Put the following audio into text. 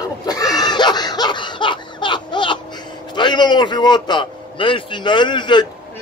Šta imamo od života? Meni si najnižeg.